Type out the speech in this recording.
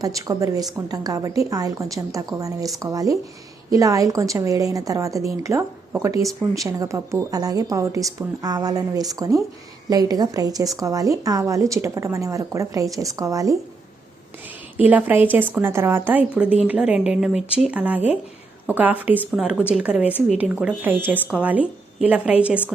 పచ్చి కొబ్బరి వేసుకుంటాం కాబట్టి ఆయిల్ కొంచెం తక్కువగానే వేసుకోవాలి. ఇలా ఆయిల్ కొంచెం వేడైన తర్వాత దీంట్లో 1 టీ స్పూన్ శనగపప్పు అలాగే పావు టీ స్పూన్ ఆవాలను వేసుకొని లైట్గా ఫ్రై చేసుకోవాలి. ఆవాలు చిటపటమనే వరకు కూడా ఫ్రై చేసుకోవాలి. ఇలా ఫ్రై చేసుకున్న తర్వాత ఇప్పుడు దీంట్లో 2 ఎండుమిర్చి అలాగే ఒక half tea spoon వరకు జీలకర్ర వేసి వీటిని కూడా ఫ్రై చేసుకోవాలి. ఇలా ఫ్రై చేసుకున్న